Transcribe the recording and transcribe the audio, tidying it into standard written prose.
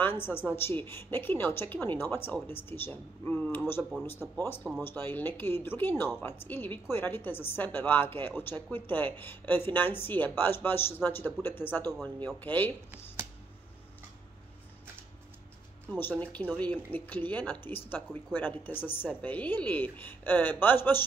Znači, neki neočekivani novac ovdje stiže. Možda bonus na poslu, možda ili neki drugi novac. Ili vi koji radite za sebe, vage, očekujte financije, baš, baš, znači da budete zadovoljni, ok? Možda neki novi klijenat, isto tako vi koji radite za sebe. Ili baš, baš.